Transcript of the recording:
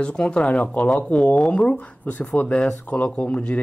O contrário, ó, coloca o ombro, se você for destro, coloca o ombro direito.